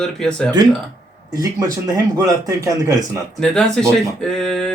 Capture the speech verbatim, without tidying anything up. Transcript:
Piyasa yaptı. Dün- Ha. Lig maçında hem gol attı hem kendi kalesine attı. Nedense şey Botman. e,